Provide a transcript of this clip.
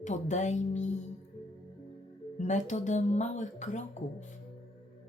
Podejmij metodę małych kroków.